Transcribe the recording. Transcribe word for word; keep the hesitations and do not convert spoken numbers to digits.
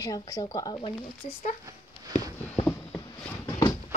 Shelf because I've got a one-year-old sister.